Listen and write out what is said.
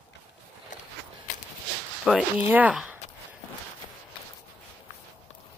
But yeah.